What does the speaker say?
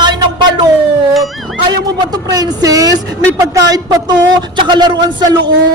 Ng balot. Ayaw mo ba to, princess? May pagkain pa to, tsaka laruan sa loob.